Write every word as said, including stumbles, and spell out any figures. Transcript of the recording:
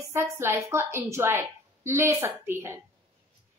Sex life का enjoy ले सकती है।